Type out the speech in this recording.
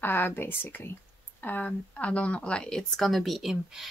Basically. I don't know, like it's gonna be